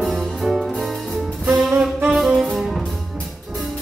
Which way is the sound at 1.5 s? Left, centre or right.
Right.